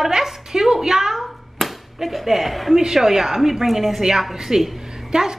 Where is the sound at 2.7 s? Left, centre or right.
Centre.